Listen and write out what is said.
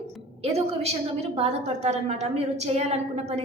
ఏదో ఒక విషయంగా మీరు బాధపడతారనమాట. మీరు చేయాలనుకున్న పని.